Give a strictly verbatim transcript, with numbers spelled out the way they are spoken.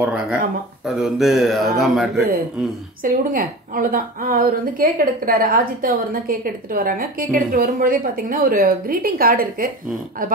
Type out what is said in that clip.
போடுறாங்க. ஆமா. அது வந்து அதுதான் மேட்ரு. ம். சரி விடுங்க, அவ்வளவுதான். அவர் வந்து கேக் எடுக்கிறாரு. ஆஜித் அவர் தான் கேக் எடுத்துட்டு வராங்க. கேக் எடுத்துட்டு வரும்பொழுதே பாத்தீங்கன்னா ஒரு கிரீட்டிங் கார்டு இருக்கு. அது.